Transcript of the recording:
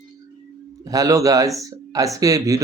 Hello guys, আজকে এই video.